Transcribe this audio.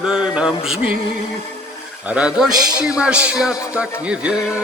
Nam brzmi, a radości ma świat tak niewiele.